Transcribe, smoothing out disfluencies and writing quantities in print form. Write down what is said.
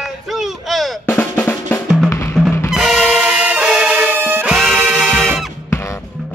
Two, and.